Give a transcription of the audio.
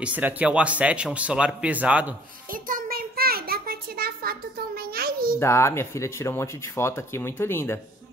Esse daqui é o A7, é um celular pesado. E também, pai, dá pra tirar foto também aí. Dá, minha filha tirou um monte de foto aqui, muito linda.